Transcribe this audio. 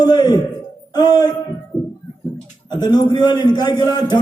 आता नोकरीवाल्याने काय केलं?